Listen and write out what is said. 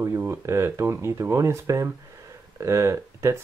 You don't need the Ronin spam. That's